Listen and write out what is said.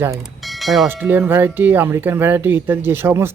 যায়। তাই Australian variety, American variety ইত্যাদি যে সমস্ত।